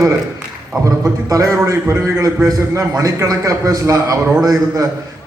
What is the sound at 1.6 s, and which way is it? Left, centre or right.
A man's voice, right.